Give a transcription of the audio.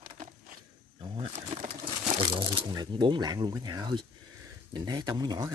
Đó. Ôi ôi, con này cũng 4 lạng luôn cả nhà ơi. Nhìn thấy trong nó nhỏ.